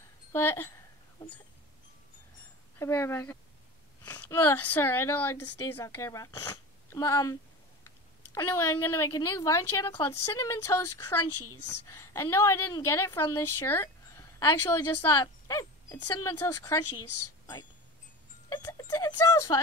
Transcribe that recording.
But, one second. I'll be right back. Ugh, sorry, I don't like to sneeze on camera. But, anyway, I'm going to make a new Vine channel called Cinnamon Toast Crunchies. And no, I didn't get it from this shirt. I actually just thought, hey, it's Cinnamon Toast Crunchies. Like, it sounds fun.